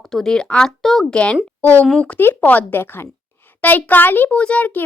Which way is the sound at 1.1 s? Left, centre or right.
Left.